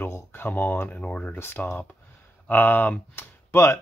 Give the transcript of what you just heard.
Come on in order to stop. But